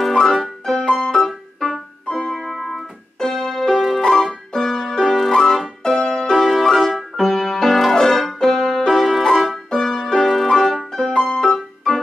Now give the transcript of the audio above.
(no speech)